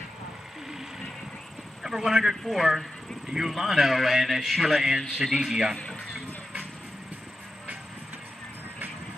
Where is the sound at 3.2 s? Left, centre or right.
Centre.